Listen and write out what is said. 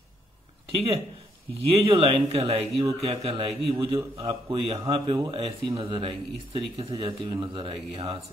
ठीक है। ये जो लाइन कहलाएगी वो क्या कहलाएगी, वो जो आपको यहाँ पे वो ऐसी नजर आएगी, इस तरीके से जाती हुई नजर आएगी यहां से।